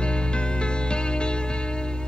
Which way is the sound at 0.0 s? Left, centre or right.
Left.